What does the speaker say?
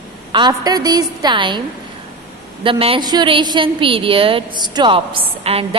After this time, the menstruation period stops and